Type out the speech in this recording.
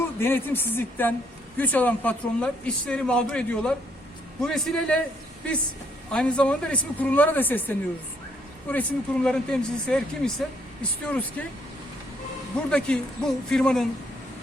Denetimsizlikten güç alan patronlar işçileri mağdur ediyorlar. Bu vesileyle biz aynı zamanda resmi kurumlara da sesleniyoruz. Bu resmi kurumların temsilcisi her kim ise istiyoruz ki buradaki bu firmanın